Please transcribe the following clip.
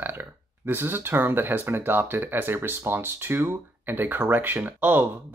Matter. This is a term that has been adopted as a response to and a correction of